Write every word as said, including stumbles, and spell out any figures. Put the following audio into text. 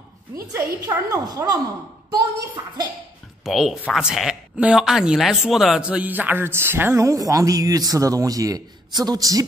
你这一片弄好了吗？保你发财。保我发财？那要按你来说的，这一下是乾隆皇帝御赐的东西，这都几。